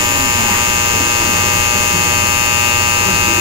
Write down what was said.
から電車が発車します。ご注